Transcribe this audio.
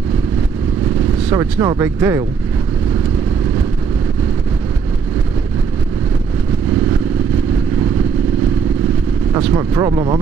So it's not a big deal. That's my problem. I'm